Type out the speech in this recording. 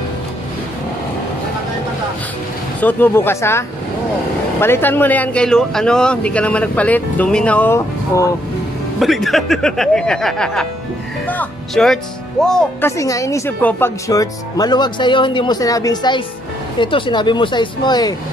Suot mo bukas ha? Oo. Palitan mo na yan kay Lu, ano, hindi ka naman nagpalit. Dumi na oh. Oh. Balik na. Shorts? Oo. Kasi nga inisip ko pag shorts, maluwag sa'yo, hindi mo sinabing size. Ito, sinabi mo size mo eh.